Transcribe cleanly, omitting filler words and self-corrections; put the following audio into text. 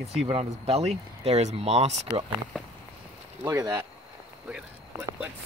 You can see, but on his belly, there is moss growing. Look at that. Look at that. Let's